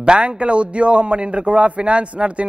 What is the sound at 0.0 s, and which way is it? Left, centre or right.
A man's voice, right.